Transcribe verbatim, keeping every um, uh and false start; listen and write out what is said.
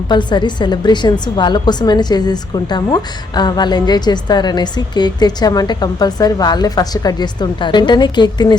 Compulsory celebrations వాళ్ళ కోసమైనా చేసేసుకుంటాము. ఆ, వాళ్ళు ఎంజాయ్ చేస్తారనేసి కేక్ తెచ్చామంటే కంపల్సరీ వాళ్ళే ఫస్ట్ కట్ చేస్తుంటారు. వెంటనే కేక్ తినే.